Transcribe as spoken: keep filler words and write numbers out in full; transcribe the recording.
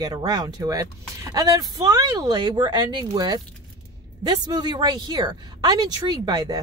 Get around to it. And then finally, we're ending with this movie right here. I'm intrigued by this.